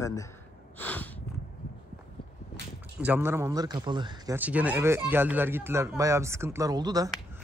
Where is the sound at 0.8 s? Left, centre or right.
Centre.